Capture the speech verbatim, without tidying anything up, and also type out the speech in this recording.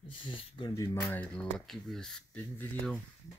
This is going to be my Lucky Wheel spin video.